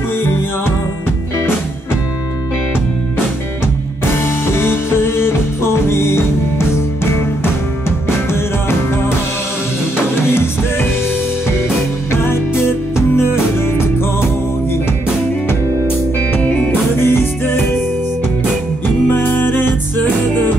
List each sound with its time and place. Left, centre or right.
0.2 s music: left
4.2 s music: left
8.3 s music: left
10.2 s music: left
12.1 s music: left
16.3 s music: centre
16.9 s music: left
19.0 s music: left